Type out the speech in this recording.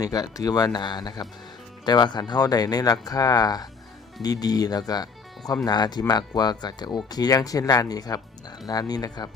นี่ก็ถือว่าหนานะครับ แต่ว่าคันเฮาได้ในราคา ดีๆ แล้วก็ความหนาที่มากกว่าก็จะโอเคอย่างเช่นร้านนี้ครับร้านนี้นะครับ